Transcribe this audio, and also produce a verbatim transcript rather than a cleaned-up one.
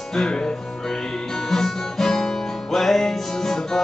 Spirit free. It's a way to survive.